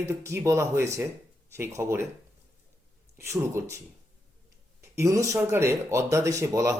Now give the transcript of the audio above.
কি বলা হয়েছে সেই খবরে শুরু করছি। ইউনূস সরকারের অধ্যাদেশে বলা।